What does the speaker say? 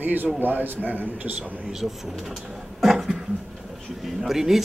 He's a wise man, to some he's a fool. But he needs.